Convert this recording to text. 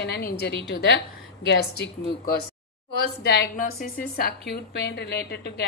And injury to the gastric mucosa. First diagnosis is acute pain related to